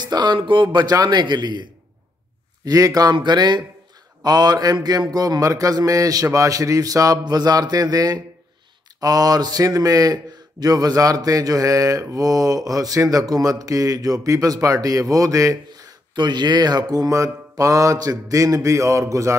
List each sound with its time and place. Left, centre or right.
0.0 s speech: right
0.9 s a man's voice: right
2.6 s speech: right
3.2 s a man's voice: right
16.2 s speech: right